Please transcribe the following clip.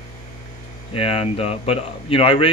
And but you know, I